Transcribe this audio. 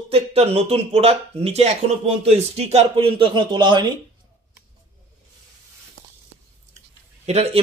প্রত্যেকটা নতুন প্রোডাক্ট, নিচে এখনো পর্যন্ত স্টিকার পর্যন্ত এখনো তোলা হয়নি। এটার।